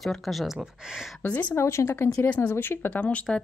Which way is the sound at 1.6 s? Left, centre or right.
Left.